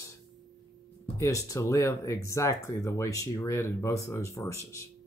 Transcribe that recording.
Is to live exactly the way she read in both those verses.